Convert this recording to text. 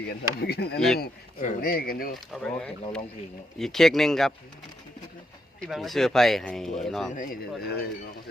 กันทำกันนั่งสูนี่กันอยู่ เห็นเราร้องเพลง อีกเค้กหนึ่งครับ ที่เสื้อไผ่ให้น้อง ให้เดี๋ยว